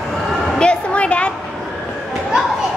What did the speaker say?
Do it some more, Dad.